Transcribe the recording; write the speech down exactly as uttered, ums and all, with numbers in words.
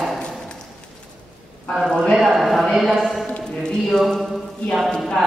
Para volver a las favelas de Río y aplicar.